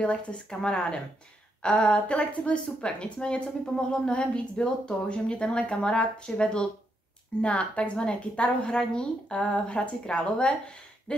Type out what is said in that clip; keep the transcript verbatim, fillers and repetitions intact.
Lekce s kamarádem. Uh, ty lekce byly super, nicméně co mi pomohlo mnohem víc, bylo to, že mě tenhle kamarád přivedl na takzvané kytarohraní uh, v Hradci Králové, kde